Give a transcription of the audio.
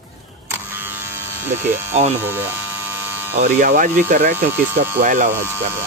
देखिए ऑन हो गया और ये आवाज़ भी कर रहा है क्योंकि इसका कॉइल आवाज़ कर रहा है।